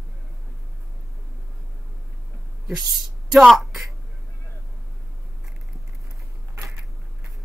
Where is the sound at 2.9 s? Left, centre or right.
Centre.